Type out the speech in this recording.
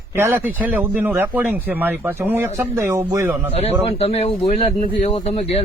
પહેલેથી છેલ્લે સુધીનું રેકોર્ડિંગ છે મારી પાસે. હું એક શબ્દ એવો બોલ્યો નથી. અરે પણ તમે એવું બોલ્યા જ નથી, એવો તમે ગેર.